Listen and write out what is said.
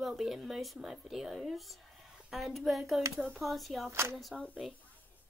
Will be in most of my videos. And we're going to a party after this, aren't we?